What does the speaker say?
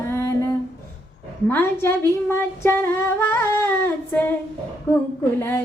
माझ्या भीमाच्या नावाचं कुंकू.